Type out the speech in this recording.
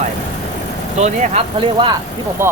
ตัวนี้ครับเขาเรียกว่าที่ผมบอก